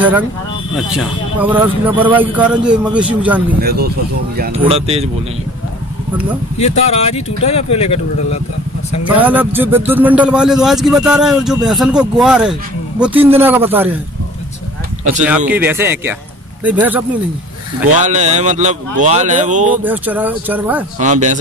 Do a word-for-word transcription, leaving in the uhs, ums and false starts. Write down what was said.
रंग। अच्छा। और उसकी लापरवाही के कारण जो मवेशी जान गई। थोड़ा तेज बोलेंगे। मतलब ये तार आज ही टूटा या पहले का टूटा था? तार अब जो विद्युत मंडल वाले तो आज की बता रहे हैं और जो भैंसन को गुआर है वो तीन दिन का बता रहे हैं। अच्छा, आपकी भैंसे हैं क्या? नहीं, भैंस अपनी नहीं। ग्वाल है, मतलब ग्वाल है वो, वो भैंस चरा चरवा है। हाँ, भैंस।